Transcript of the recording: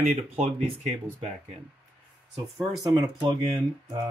I need to plug these cables back in. So first I'm going to plug in